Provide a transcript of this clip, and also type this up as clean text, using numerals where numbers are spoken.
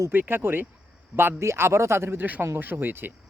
উপেক্ষা করে বাদ দিয়ে আবারও তাদের ভিতরে সংঘর্ষ হয়েছে।